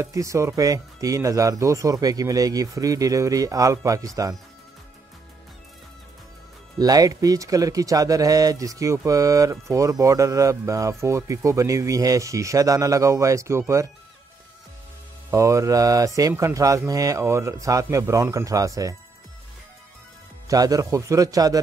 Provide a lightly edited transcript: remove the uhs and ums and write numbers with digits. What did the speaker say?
3100 रुपये, 3200 रुपये की मिलेगी, free delivery all Pakistan. Light peach colour की चादर है जिसके ऊपर 4 बॉर्डर 4 पिको बनी हुई है, शीशा दाना लगा हुआ है इसके ऊपर और सेम कंट्रास्ट में है और साथ में ब्राउन कंट्रास्ट है। चादर खूबसूरत चादर।